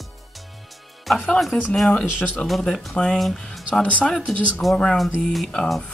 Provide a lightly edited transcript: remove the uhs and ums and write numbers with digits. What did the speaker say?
I feel like this nail is just a little bit plain, so I decided to just go around the